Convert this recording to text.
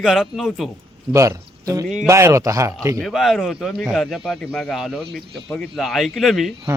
घरात नव्हतो. बर, तुम्ही बाहेर होता. हा, ठीक आहे. मी बाहेर होतो. मी घरच्या पाठीमागे आलो, मी बघितलं, ऐकलं मी.